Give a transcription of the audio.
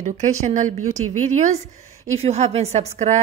Educational beauty videos. If you haven't subscribed.